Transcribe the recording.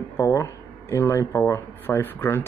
Power, inline power 5 grand.